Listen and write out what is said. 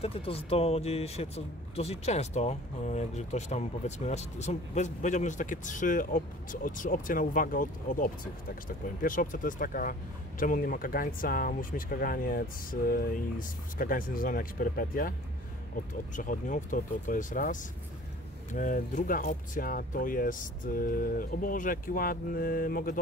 Niestety to dzieje się dosyć często, że ktoś tam powiedzmy, znaczy są, powiedziałbym, że takie trzy opcje na uwagę od obcych, tak że tak powiem. Pierwsza opcja to jest taka, czemu on nie ma kagańca, musi mieć kaganiec i z kagańcem związane jakieś perypetie od przechodniów, to jest raz. Druga opcja to jest, o Boże, jaki ładny, mogę